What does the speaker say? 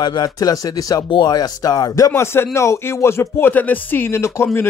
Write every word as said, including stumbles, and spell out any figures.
I tell us say this a boy a star. Them a say no, he was reportedly seen in the community.